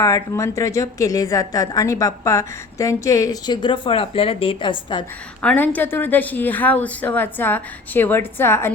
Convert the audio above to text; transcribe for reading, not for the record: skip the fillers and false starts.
मंत्रजप केले जातात आणि बाप्पा त्यांचे शीघ्र फळ आपल्याला देत असतात. अनंत चतुर्दशी हा उत्सवाचा शेवटचा आणि.